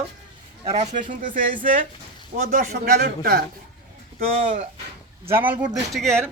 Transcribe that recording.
আর আসলে শুনতে চেয়েছে ও দর্শক ডায়লগটা। তো জামালপুর ডিস্ট্রিক্টের।